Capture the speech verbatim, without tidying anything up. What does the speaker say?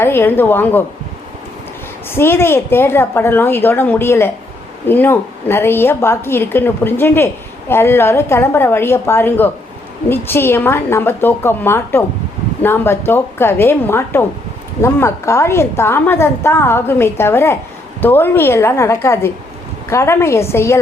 எழுந்து வாங்கோ. சீதையை தேடுற படலம் இதோட முடியலை, இன்னும் நிறைய பாக்கி இருக்குன்னு புரிஞ்சுண்டு எல்லாரும் கிளம்புற வழியை பாருங்கோ. நிச்சயமாக நம்ம தோக்க மாட்டோம், நாம் தோக்கவே மாட்டோம். நம்ம காரியம் தாமதம்தான் ஆகுமே தவிர தோல்வியெல்லாம் நடக்காது. கடமையை செய்யலாம்.